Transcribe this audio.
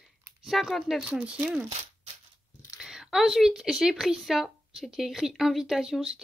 59 centimes. Ensuite, j'ai pris ça. C'était écrit invitation, c'était